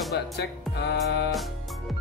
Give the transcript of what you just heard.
Coba cek.